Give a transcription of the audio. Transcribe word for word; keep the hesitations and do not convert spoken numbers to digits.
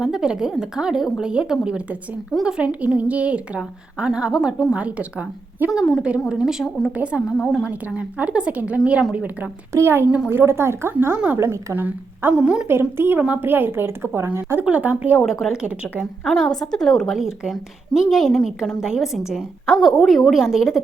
வந்த பிறகு அந்த காடு உங்களை ஏற்க முடிவெடுத்துருச்சு. உங்க ஃப்ரெண்ட் இன்னும் இங்கேயே இருக்கிறா, ஆனா அவ மட்டும் மாறிட்டு இருக்கா. இவங்க மூணு பேரும் ஒரு நிமிஷம் ஒன்றும் பேசாம மௌனமா நிக்கிறாங்க. அடுத்த செகண்ட்ல மீரா முடிவெடுக்கிறா. பிரியா இன்னும் உயிரோட தான் இருக்கா, நாம அவளை மீட்கணும். அவங்க மூணு பேரும் தீவிரமா பிரியா இருக்கிற இடத்துக்கு போறாங்க. அதுக்குள்ள தான் பிரியாவோட குரல் கேட்டுட்டு இருக்கு. ஆனா அவ சத்தத்துல ஒரு வலி இருக்கு. நீங்க என்ன மீட்கணும், தயவு செஞ்சு. அவங்க ஓடி ஓடி அந்த இடத்தை.